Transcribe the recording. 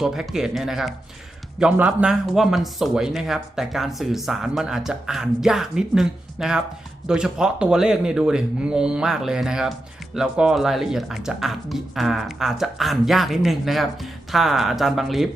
ตัวแพ็กเกจเนี่ยนะครับ ยอมรับนะว่ามันสวยนะครับ แต่การสื่อสารมันอาจจะอ่านยากนิดนึงนะครับ โดยเฉพาะตัวเลขเนี่ยดูดิงงมากเลยนะครับ แล้วก็รายละเอียดอาจจะอ่านยากนิดนึงนะครับ ถ้าอาจารย์บังลีฟ